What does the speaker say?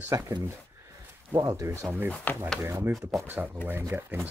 Second, what I'll do is I'll move, what am I doing? I'll move the box out of the way and get things.